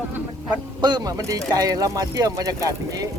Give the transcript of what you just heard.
มันปลื้มอ่ะมันดีใจเรามาเที่ยวบรรยากาศอย่างนี้